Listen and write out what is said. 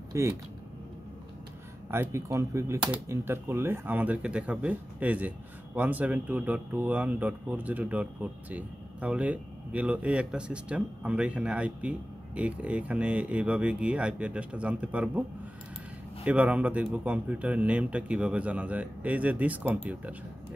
ঠিক IP config লিখে enter করলে আমাদেরকে দেখাবে এই যে 172.21.40.43। তাহলে গেল এই একটা সিস্টেম। আমরা এখানে আইপি এখানে এইভাবে গিয়ে আইপি অ্যাড্রেসটা জানতে পারবো। এবার আমরা দেখব কম্পিউটারের নেমটা কিভাবে জানা যায়। এই যে this computer,